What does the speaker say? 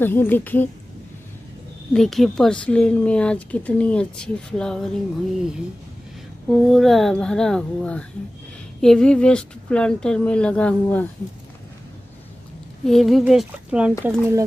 कहीं दिखी। देखिए पर्सलेन में आज कितनी अच्छी फ्लावरिंग हुई है, पूरा भरा हुआ है। ये भी वेस्ट प्लांटर में लगा हुआ है, ये भी वेस्ट प्लांटर में लगा।